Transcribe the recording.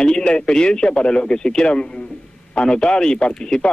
Linda experiencia para los que se quieran anotar y participar.